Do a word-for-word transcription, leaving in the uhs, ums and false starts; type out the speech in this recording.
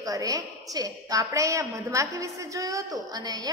કરે છે. તો આપણે અહીંયા મધમાખી વિશે જોયું હતું અને અહીંયા.